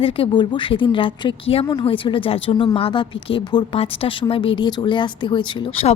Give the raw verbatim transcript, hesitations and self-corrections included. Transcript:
আপনাদেরকে বলবো সেদিন রাত্রে কী এমন হয়েছিল যার জন্য মা বাপিকে ভোর পাঁচটার সময় বেরিয়ে চলে আসতে হয়েছিল। সব।